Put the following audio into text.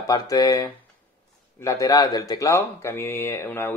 Parte lateral del teclado, que a mí es una